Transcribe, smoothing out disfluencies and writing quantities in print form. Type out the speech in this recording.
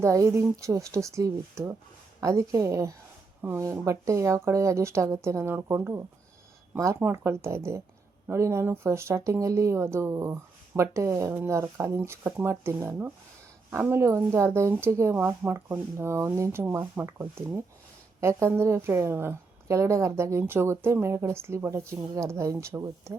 5 ಇಂಚು ಅಷ್ಟು ಸ್ಲೀವ್ ಇತ್ತು. ಅದಕ್ಕೆ ಬಟ್ಟೆ ಯಾವ ಕಡೆ ಅಡ್ಜಸ್ಟ್ ಆಗುತ್ತೆ ಅನ್ನೋ ನೋಡಿಕೊಂಡು ಮಾರ್ಕ್ ಮಾಡ್ಕೊಳ್ತಾ ಇದ್ದೆ. ನೋಡಿ, ನಾನು ಸ್ಟಾರ್ಟಿಂಗಲ್ಲಿ ಅದು ಬಟ್ಟೆ ಒಂದು ಕಾಲು ಇಂಚು ಕಟ್ ಮಾಡ್ತೀನಿ ನಾನು. ಆಮೇಲೆ ಒಂದು ಅರ್ಧ ಇಂಚಿಗೆ ಮಾರ್ಕ್ ಮಾಡ್ಕೊಂಡು 1 ಇಂಚಿಗೆ ಮಾರ್ಕ್ ಮಾಡ್ಕೊಳ್ತೀನಿ. ಯಾಕಂದರೆ ಕೆಳಗಡೆಗೆ ಅರ್ಧ ಇಂಚು ಹೋಗುತ್ತೆ, ಮೇಲ್ಗಡೆ ಸ್ಲೀವ್ ಅಟ್ಯಾಚಿಂಗಿಗೆ ಅರ್ಧ ಇಂಚು ಹೋಗುತ್ತೆ.